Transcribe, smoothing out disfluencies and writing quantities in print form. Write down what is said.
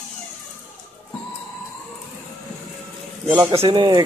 Belok ke sini.